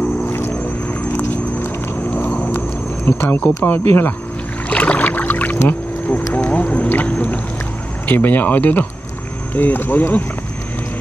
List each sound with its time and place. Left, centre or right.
3.1 s speech: left
4.6 s rowboat: left
5.7 s boat: left
6.3 s music: left
8.1 s speech: left